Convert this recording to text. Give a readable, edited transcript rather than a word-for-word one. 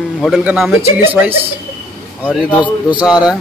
Hotel का नाम है चिली स्पाइस। और ये डोसा आ रहा है।